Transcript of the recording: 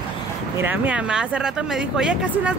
Mira, mi mamá hace rato me dijo, oye, casi unas